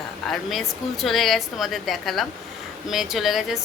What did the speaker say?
আর মেয়ে স্কুল চলে গেছে, তোমাদের দেখালাম, মেয়ে চলে গেছে।